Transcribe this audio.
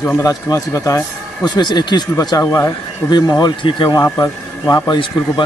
जो हम राजकुमार से बताएं उसमें से एक ही स्कूल बचा हुआ है, वो भी माहौल ठीक है। वहाँ पर स्कूल को बंद।